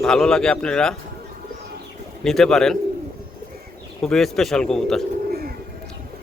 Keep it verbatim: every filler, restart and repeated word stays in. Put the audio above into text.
ভালো লাগে আপনারা নিতে পারেন, খুবই স্পেশাল কবুতর।